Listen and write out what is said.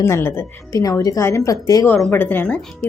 നല്ലത്. പിന്നെ ഒരു കാര്യം പ്രത്യേകം ഓർമ്മപ്പെടുത്തുന്നതാണ്.